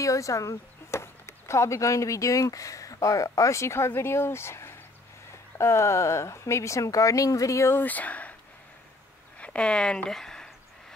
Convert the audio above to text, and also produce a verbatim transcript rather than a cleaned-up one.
Videos I'm probably going to be doing are R C car videos, uh, maybe some gardening videos, and